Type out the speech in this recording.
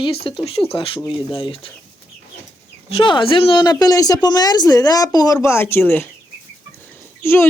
Їсти, то всю кашу виїдають. Що, зимно напилися, померзли, да, погорбатіли? Що,